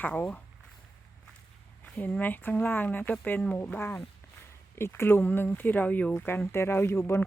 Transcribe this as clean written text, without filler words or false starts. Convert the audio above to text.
เขา เห็นไหมข้างล่างนะก็เป็นหมู่บ้าน อีกกลุ่มหนึ่งที่เราอยู่กัน แต่เราอยู่บน